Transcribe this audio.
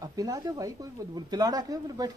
अब पिला दो भाई कोई, बोले, पिलाना क्यों? बोले, बैठ।